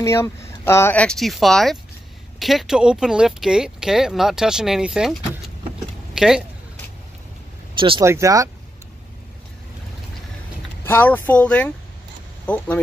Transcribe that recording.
Premium XT5. Kick to open lift gate. Okay, I'm not touching anything. Okay, just like that. Power folding. Oh, let me